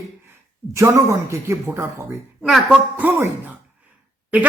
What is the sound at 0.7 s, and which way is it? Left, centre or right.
Speech, right.